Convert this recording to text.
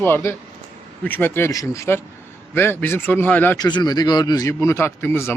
Vardı. 3 metreye düşürmüşler. Ve bizim sorun hala çözülmedi. Gördüğünüz gibi bunu taktığımız zaman.